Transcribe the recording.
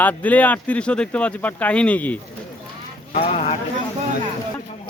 হাত দিলে 3800 দেখতে পাচ্ছি, পাট কাহিনী কি?